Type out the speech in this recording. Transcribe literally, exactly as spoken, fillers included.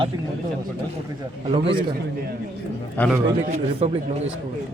Hello. Republic logo ಇಸ್ಕೊ.